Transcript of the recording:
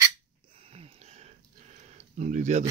I'll do the other